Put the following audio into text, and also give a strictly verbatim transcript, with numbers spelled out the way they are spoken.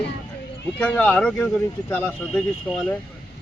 ముఖ్యంగా ఆరోగ్యం గురించి చాలా శ్రద్ధ తీసుకోవాలి.